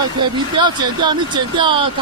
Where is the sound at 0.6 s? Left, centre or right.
Centre.